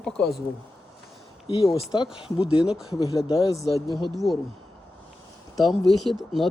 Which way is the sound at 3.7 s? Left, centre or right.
Centre.